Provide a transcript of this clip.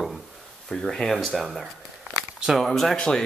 Room for your hands down there. So I was actually